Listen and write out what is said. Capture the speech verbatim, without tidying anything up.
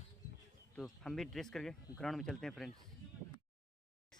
तो हम भी ड्रेस करके ग्राउंड में चलते हैं फ्रेंड्स।